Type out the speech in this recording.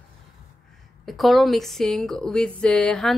A color mixing with the hand.